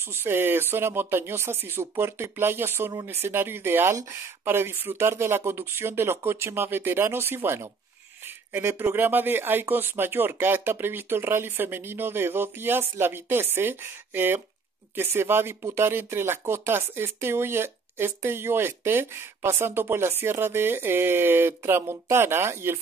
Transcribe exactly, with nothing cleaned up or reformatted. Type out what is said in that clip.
Sus eh, zonas montañosas y sus puertos y playas son un escenario ideal para disfrutar de la conducción de los coches más veteranos y bueno. En el programa de Icons Mallorca está previsto el rally femenino de dos días, la Vitesse, eh, que se va a disputar entre las costas este, este y oeste, pasando por la sierra de eh, Tramuntana y el